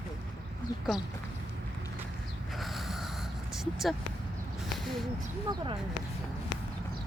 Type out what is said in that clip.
그러니까. 진짜. 여기 천막을 안 해놨어.